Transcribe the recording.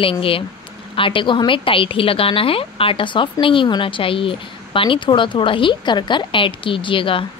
लेंगे। आटे को हमें टाइट ही लगाना है, आटा सॉफ्ट नहीं होना चाहिए। पानी थोड़ा थोड़ा ही कर कर ऐड कीजिएगा।